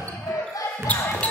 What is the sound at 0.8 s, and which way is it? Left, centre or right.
Basketball bounce, left.